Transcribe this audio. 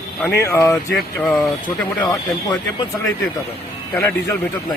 आणि जे छोटे मोठे टेम्पो आहेत ते पण सगळे इथे येतात, त्यांना डिझेल भेटत नाही.